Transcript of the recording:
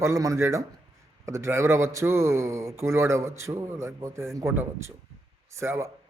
పనులు మనం చేయడం. అది డ్రైవర్ అవ్వచ్చు, కూలివాడు అవ్వచ్చు, లేకపోతే ఇంకోటి అవ్వచ్చు. సేవ.